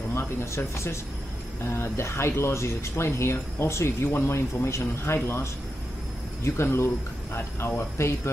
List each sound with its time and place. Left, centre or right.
0.1 s speech: left